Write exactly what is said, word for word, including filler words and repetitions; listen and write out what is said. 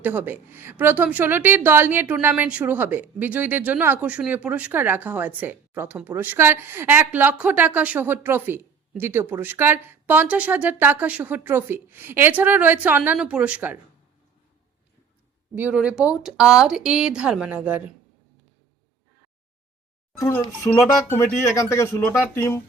হবে। প্রথম ষোলোটি দল নিয়ে টুর্নামেন্ট শুরু হবে। বিজয়ীদের জন্য আকর্ষণীয় পুরস্কার রাখা হয়েছে। প্রথম পুরস্কার এক লক্ষ টাকা সহ ট্রফি, দ্বিতীয় পুরস্কার পঞ্চাশ হাজার টাকা সহ ট্রফি। এছাড়াও রয়েছে অন্যান্য পুরস্কার। ব্যুরো রিপোর্ট, আর ই ধর্মনগর। ষোলোটা কমিটি, এখান থেকে ষোলোটা টিম।